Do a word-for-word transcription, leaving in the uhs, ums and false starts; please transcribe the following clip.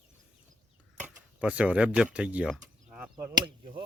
પરસેવો રેપઝેપ થઈ ગયો. હા, પર લઈ ગયો.